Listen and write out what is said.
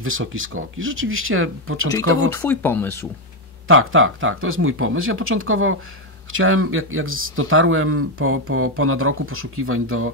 Wysoki Skok. I rzeczywiście początkowo... Czyli to był twój pomysł? Tak, to jest mój pomysł. Ja początkowo chciałem, jak dotarłem po ponad roku poszukiwań do